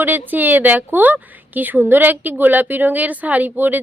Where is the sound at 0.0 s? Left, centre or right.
Right.